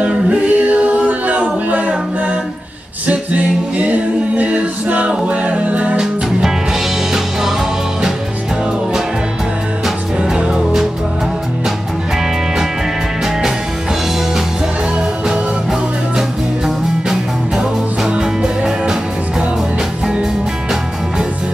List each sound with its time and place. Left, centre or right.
0.0 s a capella: right
10.3 s music: centre
16.2 s music: centre
17.6 s music: centre